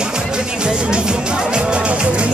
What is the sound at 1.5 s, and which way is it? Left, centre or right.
Music, right.